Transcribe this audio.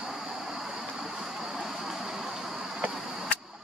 (no speech)